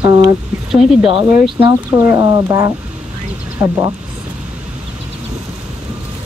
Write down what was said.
It's $20 now for a box.